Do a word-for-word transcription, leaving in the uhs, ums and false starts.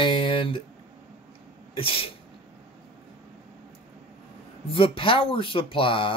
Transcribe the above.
And it's, the power supply.